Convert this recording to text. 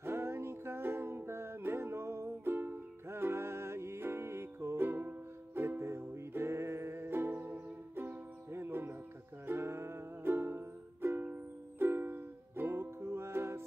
はにかんだ目のかわいい子、出ておいで絵の中から。僕は。